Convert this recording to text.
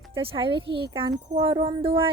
จะใช้วิธีการคั่วร่วมด้วย